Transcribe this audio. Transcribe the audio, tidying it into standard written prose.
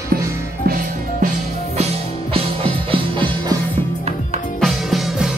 (no speech)